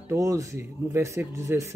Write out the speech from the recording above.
14, no versículo 16.